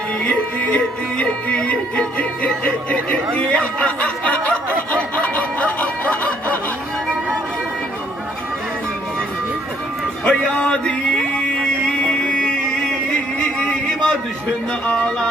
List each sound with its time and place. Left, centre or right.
0.2 s music: left
3.3 s snicker: centre
10.2 s a sound: centre
14.9 s music: centre